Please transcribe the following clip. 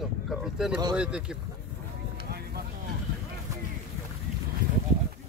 Kapiteni, pobedite ekipu.